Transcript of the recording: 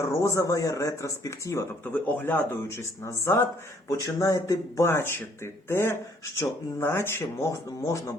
Розова ретроспектива, тобто ви, оглядаючись назад, починаєте бачити те, що наче можна.